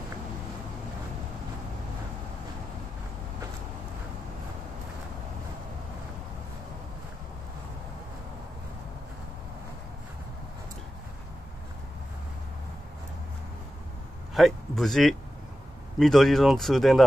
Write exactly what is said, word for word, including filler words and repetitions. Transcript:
はい、無事緑色の通電ラ